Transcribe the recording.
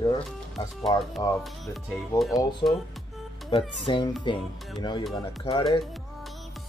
As part of the table also, but same thing, you know, you're gonna cut it.